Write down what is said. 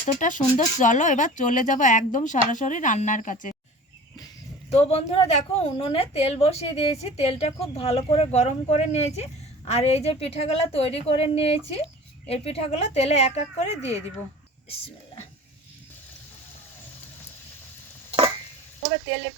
এতটা সুন্দর। চলো এবার চলে যাব একদম সরাসরি রান্নার কাছে। তো বন্ধুরা দেখো, উনুনে তেল বসিয়ে দিয়েছি, তেলটা খুব ভালো করে গরম করে নিয়েছি। আর এই যে পিঠাগুলো তৈরি করে নিয়েছি, এই পিঠাগুলো তেলে এক এক করে দিয়ে দিব। বিসমিল্লাহ। তেল।